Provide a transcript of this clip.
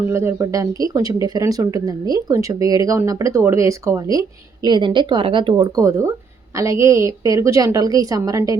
కుండలో తోడుపెట్టడానికి కొంచెం డిఫరెన్స్ ఉంటుందండి. కొంచెం వేడిగా ఉన్నప్పుడే తోడు వేసుకోవాలి, లేదంటే త్వరగా తోడుకోదు. అలాగే పెరుగు జనరల్గా ఈ సమ్మర్ అంటే.